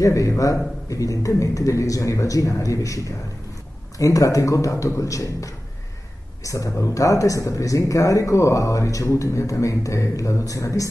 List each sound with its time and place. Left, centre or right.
0.0 s speech: left